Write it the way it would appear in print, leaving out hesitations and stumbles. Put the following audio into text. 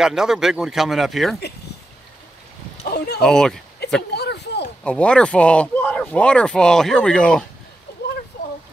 Got another big one coming up here. Oh no. Oh, look. It's a waterfall. A waterfall. A waterfall. Waterfall. Here we go. A waterfall.